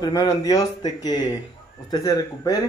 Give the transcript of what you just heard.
Primero en Dios de que usted se recupere.